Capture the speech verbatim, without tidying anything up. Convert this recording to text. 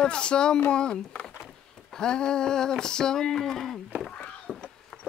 Someone, have someone.